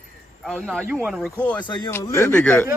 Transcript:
Oh no, you want to record so you don't live. That nigga.